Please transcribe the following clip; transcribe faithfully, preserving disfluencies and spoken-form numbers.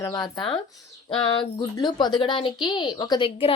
తర్వాత గుడ్లు పొదగడానికి ఒక దగ్గర.